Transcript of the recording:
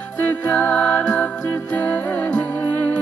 The God of today.